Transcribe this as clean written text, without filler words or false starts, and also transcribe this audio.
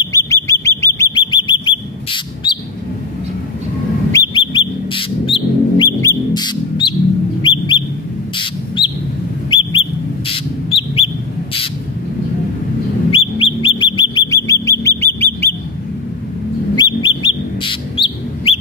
(no speech)